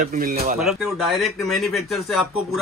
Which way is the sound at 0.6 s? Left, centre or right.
Centre.